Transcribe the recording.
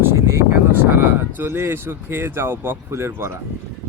নেই কেন সারা, চলে এসো খেয়ে যাও বকফুলের বড়া।